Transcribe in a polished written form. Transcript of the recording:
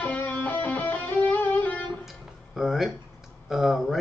All right. Right.